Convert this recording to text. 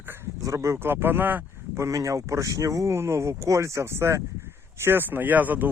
Зробив клапана, поміняв поршневу, нову кольця, все. Чесно, я задоволений.